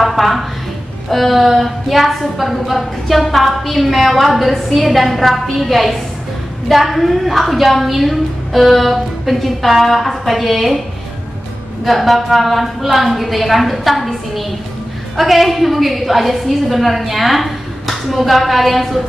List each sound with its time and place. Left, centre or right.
0.0 s a woman's voice: centre
11.8 s a woman's voice: centre